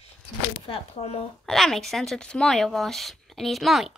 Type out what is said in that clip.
It's a big fat plumber. Well, that makes sense. It's Mario Boss, and he's Mario.